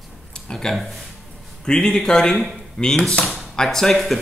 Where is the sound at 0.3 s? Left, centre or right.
Centre.